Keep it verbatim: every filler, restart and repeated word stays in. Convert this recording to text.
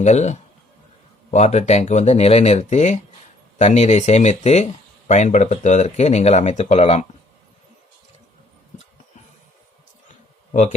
நீங்கள் water tank வந்து நிலைநிறுத்தி தண்ணீரை சேமித்து பயன்படுத்துவதற்கு நீங்கள் அமைத்துக் கொள்ளலாம். ஓகே.